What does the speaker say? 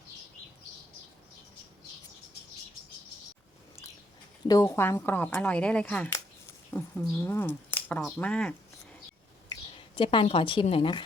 ดูความกรอบอร่อยได้เลยค่ะ กรอบมาก เจ๊ปานขอชิมหน่อยนะคะ